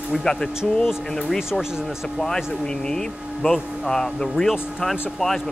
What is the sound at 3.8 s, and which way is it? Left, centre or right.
Speech, centre.